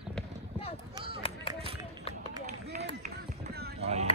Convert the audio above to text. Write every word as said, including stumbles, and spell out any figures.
Ay.